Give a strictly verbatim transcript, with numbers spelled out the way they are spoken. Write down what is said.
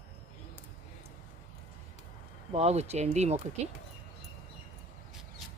బాగా వచ్చేయండి ఈ మొక్కకి.